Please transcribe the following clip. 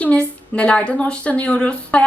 Kimiz, nelerden hoşlanıyoruz,